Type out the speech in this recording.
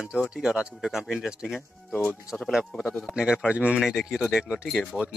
तो ठीक है, और आज की वीडियो काफ़ी इंटरेस्टिंग है। तो सबसे पहले आपको बता दूं, आपने अगर फर्जी मूवी नहीं देखी है तो देख लो, ठीक है, बहुत।